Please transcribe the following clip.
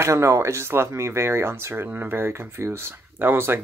I don't know, it just left me very uncertain and very confused. That was like